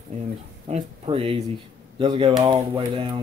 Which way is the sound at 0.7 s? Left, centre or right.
Right.